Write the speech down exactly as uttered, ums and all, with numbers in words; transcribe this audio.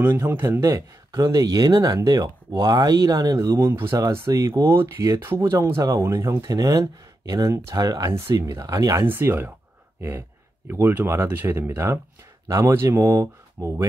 오는 형태인데 그런데 얘는 안 돼요. Why라는 의문 부사가 쓰이고 뒤에 to부정사가 오는 형태는 얘는 잘 안 쓰입니다. 아니, 안 쓰여요. 예, 이걸 좀 알아두셔야 됩니다. 나머지 뭐, 뭐.